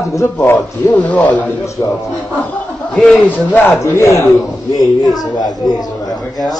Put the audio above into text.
Cosa porti? Io non ne voglio dei biscotti. Vieni Salvati, vieni, vieni, vieni Salvati, vieni Salvati.